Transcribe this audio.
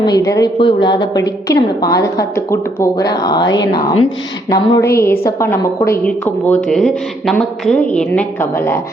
நம்ம இடறி போய் விழாதபடிக்கு நம்மளை பாதுகாத்து கூட்டு போகிற ஆயனாம் நம்மளுடைய ஏசப்பா நம்ம கூட இருக்கும்போது நமக்கு என்ன கவலை?